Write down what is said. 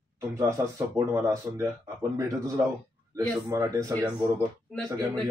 तुमचा असाच सपोर्ट मला असून द्या. आपण भेटतच राहू लेट्सअप मराठी सगळ्यांबरोबर, सगळ्या.